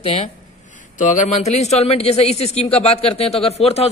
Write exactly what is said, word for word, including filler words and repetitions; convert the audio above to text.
हैं। तो अगर मंथली इंस्टॉलमेंट जैसे इस स्कीम का बात करते हैं तो अगर फोर थाउजेंड।